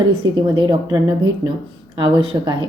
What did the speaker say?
परिस्थितीमध्ये डॉक्टरांना भेटणं आवश्यक आहे.